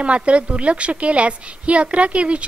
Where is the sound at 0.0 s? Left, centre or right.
Right.